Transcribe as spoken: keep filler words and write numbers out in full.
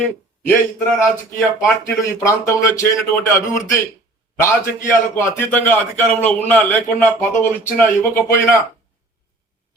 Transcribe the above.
ఏ ఇతర రాజకీయ పార్టీలు ఈ ప్రాంతంలో చేయనటువంటి అభివృద్ధి, రాజకీయాలకు అతీతంగా అధికారంలో ఉన్నా లేకున్నా, పదవులు ఇచ్చినా ఇవ్వకపోయినా.